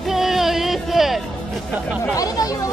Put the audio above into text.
I didn't know you were.